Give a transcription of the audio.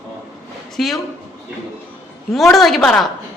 See you. ഇങ്ങോട്ട് നോക്കി പറ.